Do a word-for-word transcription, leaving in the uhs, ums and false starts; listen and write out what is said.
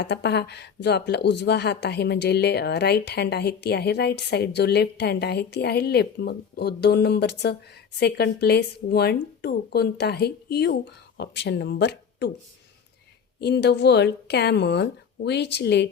आता पहा, जो आपला उजवा हात आहे म्हणजे ले राईट हँड आहे ती आहे राईट साईड, जो लेफ्ट हँड आहे ती आहे लेफ्ट. मग दोन नंबरचं second place one two कोणतं आहे? U, option number two. In the word camel, which let.